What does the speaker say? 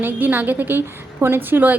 অনেক দিন আগে থেকেই ফোনে ছিল।